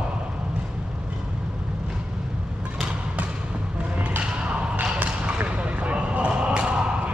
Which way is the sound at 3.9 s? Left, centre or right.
Right.